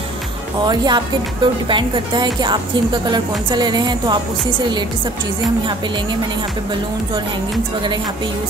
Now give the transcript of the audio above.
और ये आपके ऊपर डिपेंड करता है कि आप थीम का कलर कौन सा ले रहे हैं, तो आप उसी से रिलेटेड सब चीज़ें हम यहाँ पे लेंगे। मैंने यहाँ पे बलून्स और हैंगिंग्स वगैरह यहाँ पे यूज़।